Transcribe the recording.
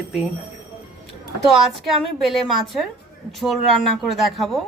তো আজকে আমি বেলে মাছের ঝোল রান্না করে দেখাবো।